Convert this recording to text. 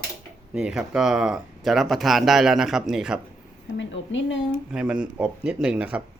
นี่ครับก็จะรับประทานได้แล้วนะครับนี่ครับ ให้มันอบนิดนึง ให้มันอบนิดหนึ่งนะครับ